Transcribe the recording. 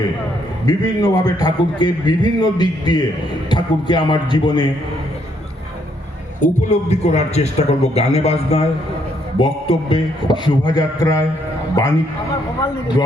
বিভিন্নভাবে ঠাকুরকে, বিভিন্ন দিক দিয়ে ঠাকুরকে আমার জীবনে উপলব্ধি করার চেষ্টা করব, গানে বাজনায়, বক্তব্যে, শোভাযাত্রায়, বাণী।